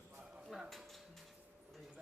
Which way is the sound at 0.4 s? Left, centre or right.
Centre.